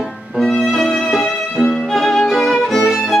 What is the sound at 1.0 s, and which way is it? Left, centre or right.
Music, centre.